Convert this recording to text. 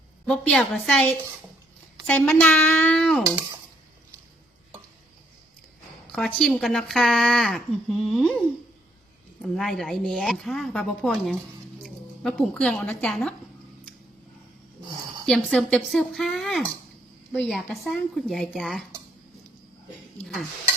บ่เปรี้ยวก็ใส่มะนาว ขอชิมกันนะคะ อือหือ น้ำลายไหลแหน่ค่ะว่าบ่พอหยัง มาปรุงเครื่องเอานะจ๊ะเนาะ เตรียมเสิร์ฟเตรียมเสิร์ฟค่ะ บ่อยากก็สร้างคุณยายจ๋า ค่ะ